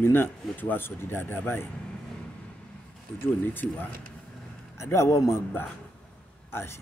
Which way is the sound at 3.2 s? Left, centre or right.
Left.